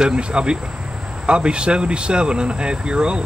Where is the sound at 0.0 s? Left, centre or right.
Right.